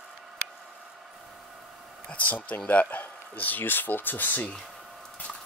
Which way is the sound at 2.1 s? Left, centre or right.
Left.